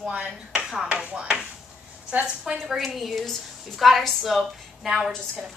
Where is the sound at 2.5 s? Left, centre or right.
Centre.